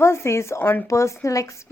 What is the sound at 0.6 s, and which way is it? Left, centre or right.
Speech, left.